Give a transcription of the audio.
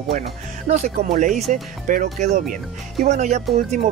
Bueno, no sé cómo le hice, pero quedó bien. Y bueno, ya por último.